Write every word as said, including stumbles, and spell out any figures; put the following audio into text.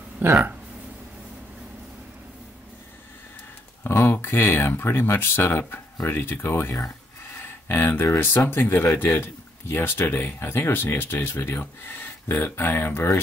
There. Okay, I'm pretty much set up, ready to go here. And there is something that I did yesterday, I think it was in yesterday's video, that I am very